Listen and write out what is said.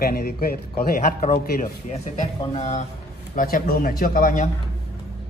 Kèn này thì có thể hát karaoke được. Thì em sẽ test con loa chép đôm này trước các bác nhé.